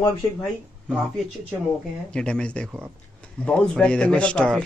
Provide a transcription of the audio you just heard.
अभिषेक भाई काफी अच्छे अच्छे मौके हैं। ये डैमेज देखो आप, बाउंस बैक करने का। स्टार।